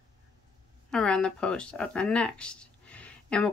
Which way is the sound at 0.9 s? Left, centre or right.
Centre.